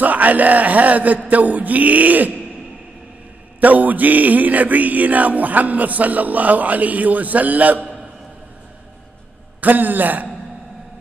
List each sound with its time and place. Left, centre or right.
0.0 s speech: right
3.6 s music: right
9.6 s music: right